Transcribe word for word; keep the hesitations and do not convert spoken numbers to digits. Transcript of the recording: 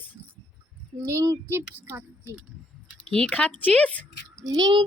Link chips খাচ্ছি। কি খাচ্ছিস? লিং।